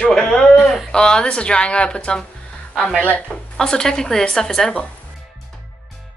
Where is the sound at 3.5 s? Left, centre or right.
Centre.